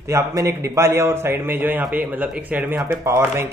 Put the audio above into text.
तो यहाँ पे मैंने एक डिब्बा लिया और साइड में जो है यहाँ पे मतलब एक साइड में यहाँ पे पावर बैंक।